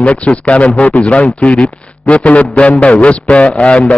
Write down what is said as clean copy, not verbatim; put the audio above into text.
Next is Cannon Hope is running 3 deep. They followed then by Whisper and